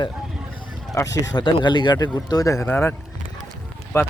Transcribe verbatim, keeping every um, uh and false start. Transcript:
আসছি শয়তানখালী ঘাটে ঘুরতে। ওই দেখেন আর এক।